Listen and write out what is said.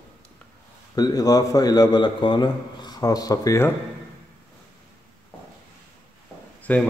بالإضافة إلى بلكونة خاصة فيها زي ما.